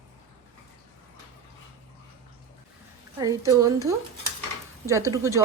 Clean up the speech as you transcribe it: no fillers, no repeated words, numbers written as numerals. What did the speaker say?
আর এই তো বন্ধু, যতটুকু জল।